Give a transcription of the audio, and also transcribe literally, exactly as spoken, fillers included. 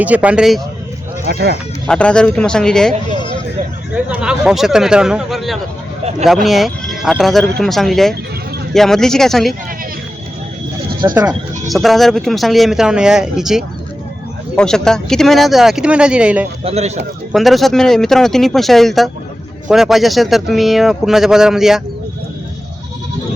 हिचे पांढरे अठरा. अठरा हजार रुपये किंमत सांगलेली आहे. पाहू शकता मित्रांनो, गाभणी आहे. अठरा हजार रुपये किंमत सांगलेली आहे. या मधलीची काय सांगली? सतरा. सतरा हजार रुपये किंमत सांगली आहे मित्रांनो या हिची. पाहू शकता. किती महिन्यात किती महिन्यात राहील आहे? पंधरा. पंधरा दिवसात. मित्रांनो, तिन्ही पण शाळेत. कोणा पाहिजे असेल तर तुम्ही अं, पूर्णाच्या बाजारामध्ये या.